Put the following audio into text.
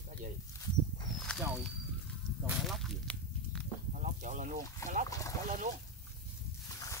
Cái gì? Trời, trời cá lóc gì? Cá lóc trèo lên luôn, cá lóc trèo lên luôn.